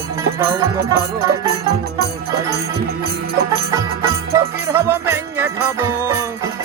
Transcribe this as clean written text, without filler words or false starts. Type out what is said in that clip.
দাও গো ভারতী গোসাই। ফকির হব মেঙ্গে খাবো।